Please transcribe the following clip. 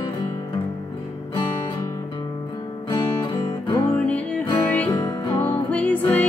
Born in a hurry, always late.